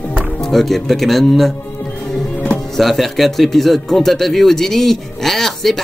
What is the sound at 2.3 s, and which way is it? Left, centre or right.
Music, left.